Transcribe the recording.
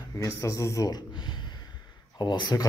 Место si zo'r. Областной.